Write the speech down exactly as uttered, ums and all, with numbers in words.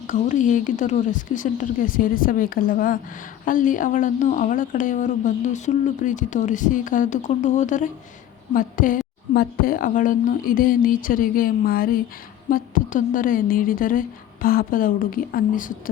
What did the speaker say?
ಗೌರಿ ಹೇಗಿದ್ದರೂ ರೆಸ್ಕ್ಯೂ ಸೆಂಟರ್ಗೆ ಸೇರಿಸಬೇಕಲ್ಲವಾ? ಅಲ್ಲಿ ಅವಳನ್ನು ಅವಳ ಕಡೆಯವರು ಬಂದು ಸುಳ್ಳು ಪ್ರೀತಿ ತೋರಿಸಿ ಕರೆದುಕೊಂಡು ಹೋದರೆ? ಮತ್ತೆ ಮತ್ತೆ ಅವಳನ್ನು ಇದೇ ನೀಚರಿಗೆ ಮಾರಿ ಮತ್ತೆ ತೊಂದರೆ ನೀಡಿದರೆ? ಪಾಪದ ಹುಡುಗಿ ಅನ್ನಿಸುತ್ತದೆ.